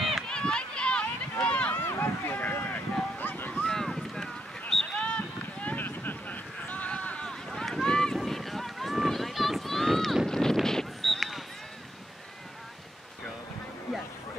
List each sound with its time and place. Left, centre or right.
0.3 s run: centre
1.9 s boat: left
3.5 s boat: centre
4.9 s run: centre
6.9 s a sound: centre
7.4 s boat: centre